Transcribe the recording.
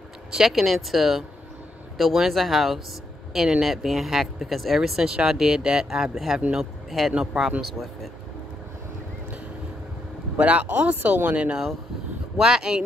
Checking into the Windsor House internet being hacked, because ever since y'all did that, I have had no problems with it. But I also want to know why ain't